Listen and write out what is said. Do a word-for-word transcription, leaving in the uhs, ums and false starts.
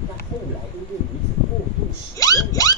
但后来因为女子过度使用了。